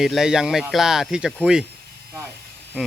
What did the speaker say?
และยังไม่กล้าที่จะคุย ใช่